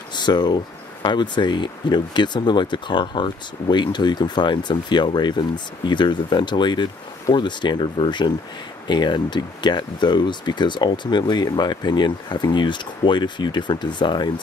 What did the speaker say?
So I would say, you know, get something like the Carhartts, wait until you can find some Fjällrävens, either the ventilated or the standard version, and get those, because ultimately, in my opinion, having used quite a few different designs,